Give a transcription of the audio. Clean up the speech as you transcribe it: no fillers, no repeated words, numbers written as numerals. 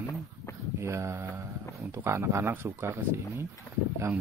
Ya, untuk anak-anak suka ke sini. Yang